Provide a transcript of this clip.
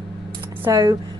So